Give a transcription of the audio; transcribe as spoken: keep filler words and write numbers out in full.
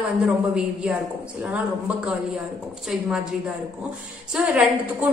வந்து ரொம்ப வேவியா இருக்கும், சில நாள் ரொம்ப கேர்லியா இருக்கும். ஸோ இது மாதிரி தான் இருக்கும். ஸோ ரெண்டுத்துக்கும்.